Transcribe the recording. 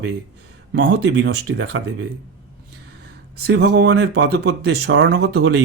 মহতি বিনষ্টি দেখা দেবে। শ্রী ভগবানের পাদপদ্মে শরণাগত হলেই।